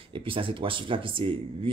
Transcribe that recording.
Epi sa se 3 chif la ki se 8.